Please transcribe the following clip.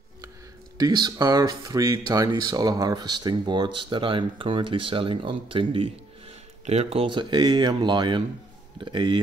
These are three tiny solar harvesting boards that I am currently selling on Tindie. They are called the AEM Lion, the